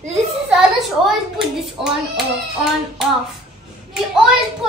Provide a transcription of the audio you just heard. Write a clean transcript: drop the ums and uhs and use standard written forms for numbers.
This is Adarsh always put this on, off, on, off. He always put.